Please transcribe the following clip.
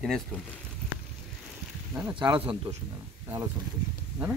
తినేస్తుంటారు నాన్న. చాలా సంతోషం నాన్న, చాలా సంతోషం నాన్న.